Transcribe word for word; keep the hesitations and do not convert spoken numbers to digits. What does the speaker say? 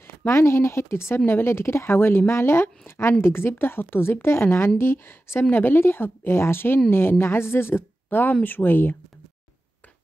معانا هنا حتة سمنه بلدي كده حوالي معلقه، عندك زبدة حط زبدة، أنا عندي سمنه بلدي حط عشان نعزز الطعم شوية.